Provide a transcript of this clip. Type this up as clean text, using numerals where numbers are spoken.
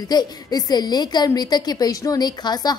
गई। इसे लेकर मृतक के परिजनों ने खासा।